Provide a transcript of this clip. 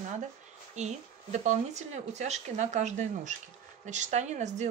Надо. И дополнительные утяжки на каждой ножке. Значит, штанина сделана.